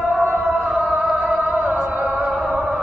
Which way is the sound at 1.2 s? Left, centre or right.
Right.